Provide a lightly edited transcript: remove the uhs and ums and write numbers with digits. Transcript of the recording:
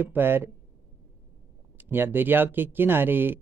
पर या दरिया के किनारे।